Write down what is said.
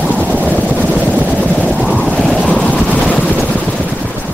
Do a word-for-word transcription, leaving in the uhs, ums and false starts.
(no speech)